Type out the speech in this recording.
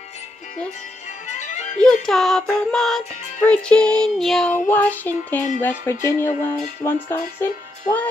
What's this? Utah, Vermont, Virginia, Washington, West Virginia, Wisconsin,